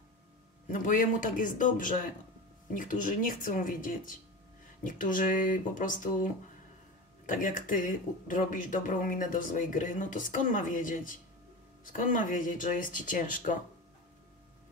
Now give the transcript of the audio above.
No bo jemu tak jest dobrze. Niektórzy nie chcą widzieć. Niektórzy po prostu, tak jak ty, robisz dobrą minę do złej gry, no to skąd ma wiedzieć? Skąd ma wiedzieć, że jest ci ciężko?